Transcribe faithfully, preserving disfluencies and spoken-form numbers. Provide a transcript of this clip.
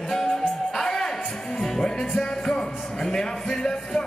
Alright, when the time comes and me have to left.